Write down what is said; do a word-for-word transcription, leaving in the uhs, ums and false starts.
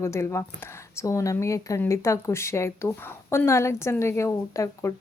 ಆಗೋದಿಲ್ವಾ? So ನಮಗೆ ಖಂಡಿತ ಖುಷಿ ಆಯಿತು. ಒಂದು ನಾಲ್ಕು ಜನರಿಗೆ ಊಟ ಕೊಟ್ಟು.